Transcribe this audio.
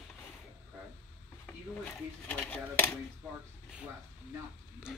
Okay. Even with cases like that of Duane Sparks, who asked not to be